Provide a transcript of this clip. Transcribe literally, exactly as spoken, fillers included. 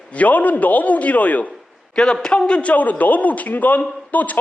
연은 너무 길어요. 그래서 평균적으로 너무 긴 건 또.